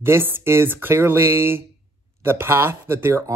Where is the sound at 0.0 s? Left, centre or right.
Right.